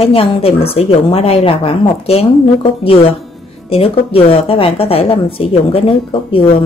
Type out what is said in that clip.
Cái nhân thì mình sử dụng ở đây là khoảng 1 chén nước cốt dừa. Thì nước cốt dừa các bạn có thể là mình sử dụng cái nước cốt dừa.